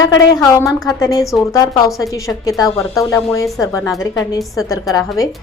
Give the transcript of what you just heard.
कडे हवामान खात्याने जोरदार पावसाची शक्यता वर्तवल्यामुळे सर्व नागरिकांनी सतर्क राहावे.